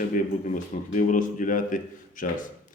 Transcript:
Будемо цнотливо розподіляти час.